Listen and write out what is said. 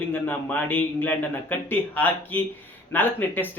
ಅನ್ನ ಮಾಡಿ ಇಂಗ್ಲೆಂಡ್ ಅನ್ನ ಕಟ್ಟಿ ಹಾಕಿ ನಾಲ್ಕನೇ ಟೆಸ್ಟ್.